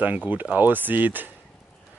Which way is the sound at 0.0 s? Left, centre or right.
Right.